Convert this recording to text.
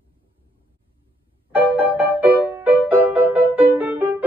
(no speech)